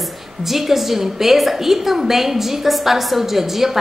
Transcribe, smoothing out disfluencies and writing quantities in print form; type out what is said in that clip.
Dicas de limpeza e também dicas para o seu dia a dia,